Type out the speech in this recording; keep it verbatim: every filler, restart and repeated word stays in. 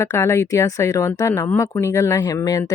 ಕಾಲ ಇತಿಹಾಸ ಇರುವಂಥ ನಮ್ಮ ಕುಣಿಗಲ್ನ ಹೆಮ್ಮೆ ಅಂತ.